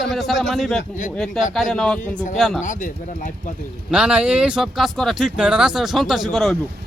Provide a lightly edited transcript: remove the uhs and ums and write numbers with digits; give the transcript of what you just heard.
সারা money bag এটা কারে নেওয়া কিন্তু কেন না না, এই সব কাজ করা ঠিক না, এটা রাস্তায় সন্ত্রাসী করা হইব।